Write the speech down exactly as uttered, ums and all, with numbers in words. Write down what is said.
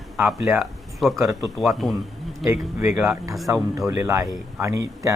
आपल्या स्वकर्तृत्वातून एक वेगळा ठसा उमटवलेला आहे आणि त्या.